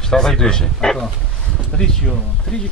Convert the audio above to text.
72. Ato. Triq jo, triq.